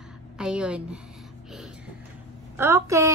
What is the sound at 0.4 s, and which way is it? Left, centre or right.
Speech, centre.